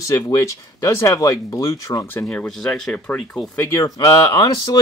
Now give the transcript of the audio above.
which does have like blue trunks in here, which is actually a pretty cool figure. Honestly,